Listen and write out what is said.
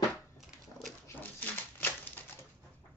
Tyler Johnson.